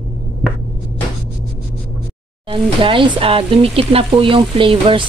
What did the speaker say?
Ayan guys, dumikit na po yung flavors.